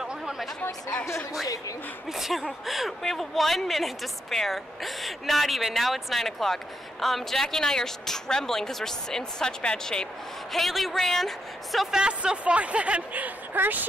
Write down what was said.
Only one of my shoes. I'm like actually shaking. Me too. We have 1 minute to spare. Not even. Now it's 9 o'clock. Jackie and I are trembling because we're in such bad shape. Haley ran so fast, so far that her shoes.